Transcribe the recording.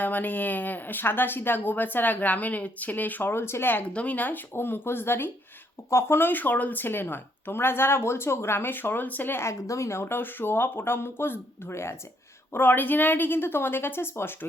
মানে সাদা সিধা গোবেচারা গ্রামের ছেলে, সরল ছেলে একদমই নয়। ও মুখোশধারী, ও কখনোই সরল ছেলে নয়। তোমরা যারা বলছো গ্রামের সরল ছেলে, একদমই না, ওটাও শো অফ, ওটাও মুখোশ ধরে আছে। ওর অরিজিনালিটি কিন্তু তোমাদের কাছে স্পষ্ট।